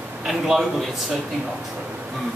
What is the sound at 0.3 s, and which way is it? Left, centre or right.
Speech, centre.